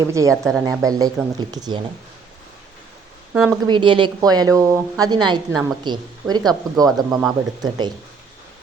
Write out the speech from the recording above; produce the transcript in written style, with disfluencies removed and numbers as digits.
ചെയ്യാത്തവരാണെങ്കിൽ ആ ബെല്ലൈക്കൺ ഒന്ന് ക്ലിക്ക് ചെയ്യണേ. നമുക്ക് വീഡിയോയിലേക്ക് പോയാലോ. അതിനായിട്ട് നമുക്ക് ഒരു കപ്പ് ഗോതമ്പ് മാവ് എടുത്തിട്ടേ.